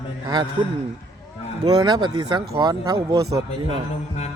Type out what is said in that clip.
หาทุน บูรณปฏิสังขรณ์พระอุโบสถพี่น้อง